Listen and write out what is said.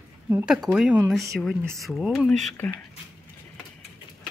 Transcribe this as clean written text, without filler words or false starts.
Вот такое у нас сегодня солнышко.